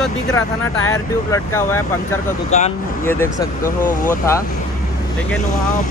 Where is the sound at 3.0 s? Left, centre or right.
Centre.